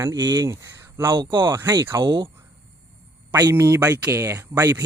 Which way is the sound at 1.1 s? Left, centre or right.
Right.